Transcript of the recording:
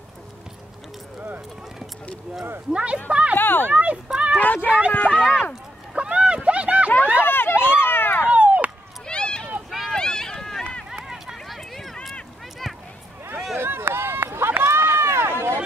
Nice pass! Go. Nice pass! Go, Jeremiah! Come on, take that! Go, Peter! Come on!